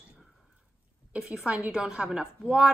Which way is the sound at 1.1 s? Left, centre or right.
Centre.